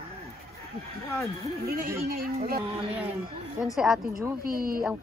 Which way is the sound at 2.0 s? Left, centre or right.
Right.